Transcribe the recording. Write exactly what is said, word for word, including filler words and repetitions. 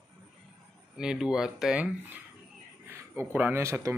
Ini dua tank, ukurannya satu.